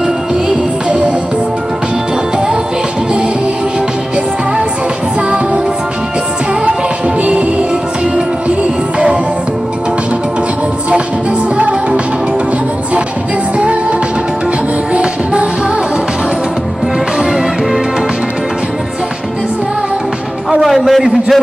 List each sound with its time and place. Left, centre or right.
0.8 s music: right
2.3 s music: right
7.2 s music: right
13.6 s music: right
20.5 s a sound: centre